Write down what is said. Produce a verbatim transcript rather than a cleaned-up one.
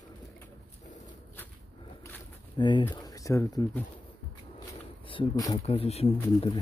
매일 빗자루 들고 쓸고 닦아주시는 분들이.